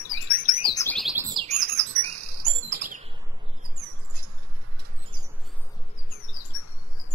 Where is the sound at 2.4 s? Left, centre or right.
Right.